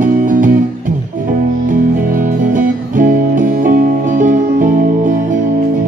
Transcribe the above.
(no speech)